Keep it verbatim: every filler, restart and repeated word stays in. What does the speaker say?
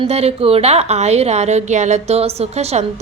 అందరూ కూడా ఆయురారోగ్యాలతో సుఖ సంతో.